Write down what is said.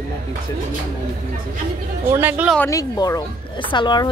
ওড়নাগুলো অনেক বড়, সালোয়ার।